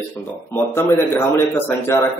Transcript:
చేసుకుందాం. మొత్తం మీద గ్రహముల యొక్క సంచార